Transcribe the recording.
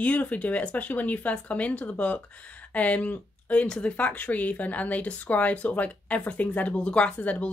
Beautifully do it, especially when you first come into the book, into the factory even, and they describe sort of like everything's edible, the grass is edible,